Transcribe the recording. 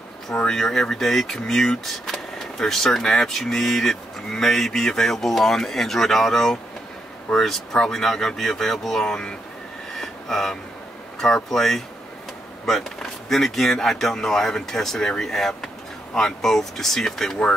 For your everyday commute, there's certain apps you need. It may be available on Android Auto, whereas probably not going to be available on CarPlay. But then again, I don't know. I haven't tested every app on both to see if they work.